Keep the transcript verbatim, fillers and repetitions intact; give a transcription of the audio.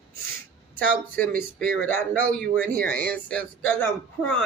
Talk to me, Spirit. I know you in here, ancestors, because I'm crying.